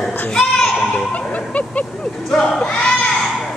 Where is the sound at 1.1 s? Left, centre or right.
Left.